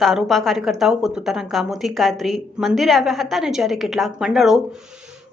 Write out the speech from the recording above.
વિસ્તારોમાં કાર્યકર્તાઓ પોતપોતાના ગામોથી ગાયત્રી મંદિરે આવ્યા હતા અને જ્યારે કેટલાક મંડળો.